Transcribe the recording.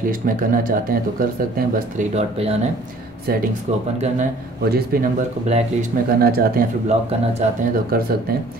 List में करना चाहते हैं तो कर सकते हैं। बस 3 डॉट पे जाना है, सेटिंग्स को ओपन करना है और जिस भी नंबर को ब्लैक लिस्ट में करना चाहते हैं या फिर ब्लॉक करना चाहते हैं तो कर सकते हैं।